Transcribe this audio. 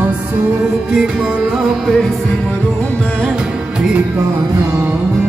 आंसू की माला पे सिमरूं मैं ठिकाना।